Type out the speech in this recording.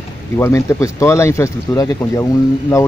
Igualmente, pues toda la infraestructura que conlleva un